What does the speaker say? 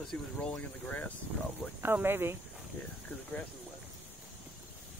He was rolling in the grass, probably. Oh, maybe. Yeah, because the grass is wet.